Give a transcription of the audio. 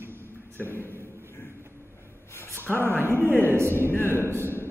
C'est bon. Ur s-qqar ara ines, ines.